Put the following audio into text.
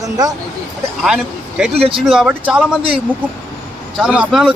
అంటే ఆయన టైటిల్ గెలిచిండు కాబట్టి చాలా మంది అభిమానులు.